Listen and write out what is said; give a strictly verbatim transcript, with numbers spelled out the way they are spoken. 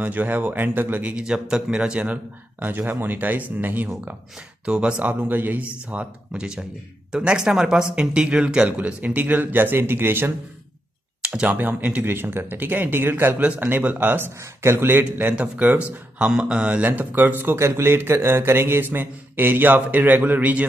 जो है वो एंड तक लगेगी जब तक मेरा चैनल जो है मोनिटाइज नहीं होगा। तो बस आप लोगों का यही साथ मुझे चाहिए। तो नेक्स्ट है हमारे पास integral calculus. Integral जैसे इंटीग्रेशन, जहां पे हम इंटीग्रेशन करते हैं, ठीक है। Integral calculus enable us calculate length of curves. हम length of curves को कैलकुलेट कर, करेंगे इसमें। Area of irregular region.